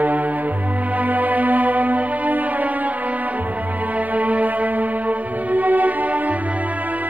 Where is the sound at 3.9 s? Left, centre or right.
Right.